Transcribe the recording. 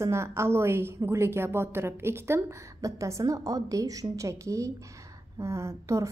Aloe guliga botirib ekdim, bittasini oddiy shunchaki torf.